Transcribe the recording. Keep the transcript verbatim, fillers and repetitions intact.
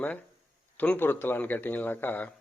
துன்புறுத்தலான்னு கேட்டிங்கனாக்கா.